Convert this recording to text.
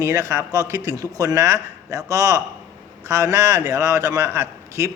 นี้นะครับ ก็คิดถึงทุกคนนะ แล้วก็ คราวหน้าเดี๋ยวเราจะมาอัดคลิป